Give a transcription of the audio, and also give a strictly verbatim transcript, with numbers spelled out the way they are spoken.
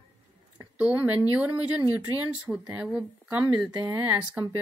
तो मैन्योर में जो न्यूट्रिएंट्स होते हैं वो कम मिलते हैं एज कम्पेयर।